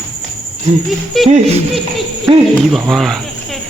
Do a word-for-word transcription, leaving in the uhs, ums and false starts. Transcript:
কি বাবা।